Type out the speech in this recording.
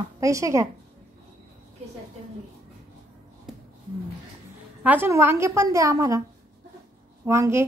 पैसे घ्या. अजून वांगे पण द्या आम्हाला, वांगे.